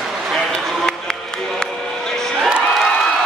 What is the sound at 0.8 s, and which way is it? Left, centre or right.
Music, centre.